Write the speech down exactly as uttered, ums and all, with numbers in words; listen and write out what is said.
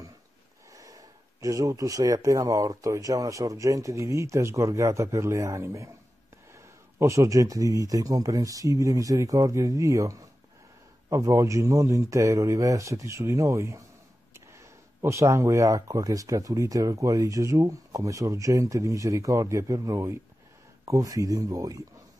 Gesù, tu sei appena morto e già una sorgente di vita è sgorgata per le anime. O sorgente di vita, incomprensibile misericordia di Dio, avvolgi il mondo intero, riversati su di noi. O sangue e acqua che scaturite dal cuore di Gesù, come sorgente di misericordia per noi, confido in voi.